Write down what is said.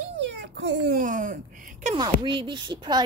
Unicorn. Come on, Ruby. She probably